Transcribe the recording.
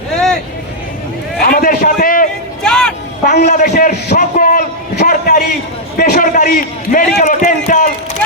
আমাদের সাথে বাংলাদেশের সকল সরকারি, বেসরকারি মেডিকেল ও ডেন্টাল।